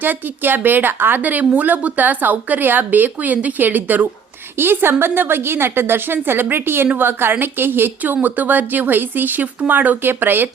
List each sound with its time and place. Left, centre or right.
0.0 s a woman's voice: right